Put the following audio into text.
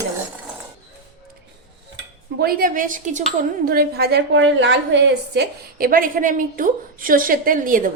নেব। বড়িটা বেশ কিছুক্ষণ ধরে ভাজার পরে লাল হয়ে এসছে। এবার এখানে আমি একটু সর্ষের তেল দিয়ে দেবো।